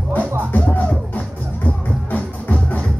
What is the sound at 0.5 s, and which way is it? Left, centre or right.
Music, left.